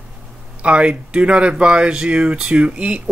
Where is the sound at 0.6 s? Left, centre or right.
Right.